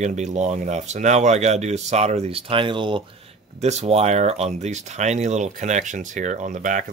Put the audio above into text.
Going to be long enough. So now what I got to do is solder these tiny little, this wire on these tiny little connections here on the back of